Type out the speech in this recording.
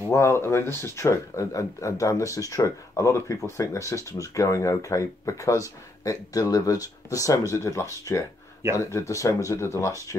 Well, I mean, this is true, and Dan, this is true. A lot of people think their system's going okay because it delivered the same as it did last year, and it did the same as it did the last year.